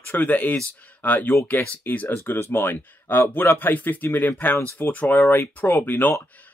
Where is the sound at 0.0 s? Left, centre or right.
Left.